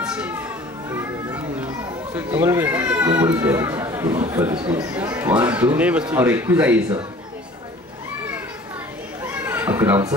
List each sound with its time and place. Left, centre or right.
0.0 s children playing: centre
4.6 s speech: centre
9.2 s children playing: centre